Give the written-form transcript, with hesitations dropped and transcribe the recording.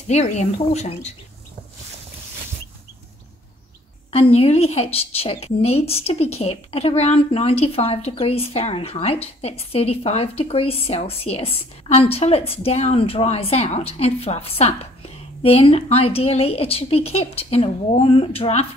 Very important. A newly hatched chick needs to be kept at around 95 degrees Fahrenheit, that's 35 degrees Celsius, until its down dries out and fluffs up. Then, ideally, it should be kept in a warm, draft